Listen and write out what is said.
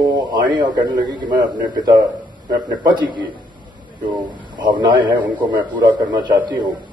वो आई और कहने लगी कि मैं अपने पति की जो भावनाएं हैं उनको मैं पूरा करना चाहती हूँ।